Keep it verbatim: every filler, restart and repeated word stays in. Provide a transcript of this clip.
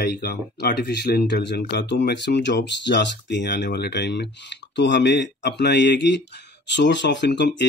का, artificial intelligence का, तो मैक्सिमम जॉब्स जा सकती हैं आने वाले टाइम में। तो हमें अपना ये है कि source of income.